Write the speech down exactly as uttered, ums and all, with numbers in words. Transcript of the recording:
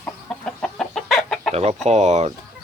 แต่ว่าพ่อ